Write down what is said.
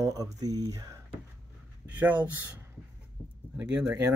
Of the shelves, and again, they're